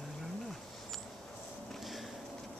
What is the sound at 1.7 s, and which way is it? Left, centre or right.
Walk, centre.